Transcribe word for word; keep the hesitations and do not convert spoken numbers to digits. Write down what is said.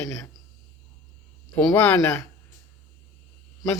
เนี่ย ผมว่านะ มัน